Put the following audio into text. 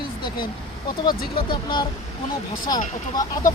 দেখেন, অথবা যেগুলোতে আপনার কোনো ভাষা অথবা আদব।